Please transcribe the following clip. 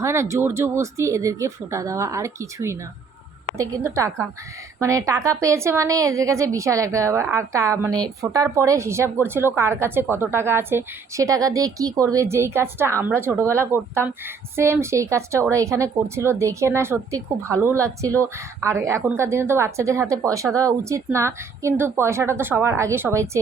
হয় না জোর জবরদস্তি এদেরকে ফোঁটা দেওয়া, আর কিছুই না। কিন্তু টাকা, মানে টাকা পেয়েছে মানে এদের কাছে বিশাল একটা ব্যাপার। আর মানে ফোটার পরে হিসাব করছিল কার কাছে কত টাকা আছে, সে টাকা দিয়ে কী করবে। যেই কাজটা আমরা ছোটোবেলা করতাম সেম সেই কাজটা ওরা এখানে করছিল। দেখে না সত্যি খুব ভালোও লাগছিল। আর এখনকার দিনে তো বাচ্চাদের হাতে পয়সা দেওয়া উচিত না, কিন্তু পয়সাটা তো সবার আগে সবাই।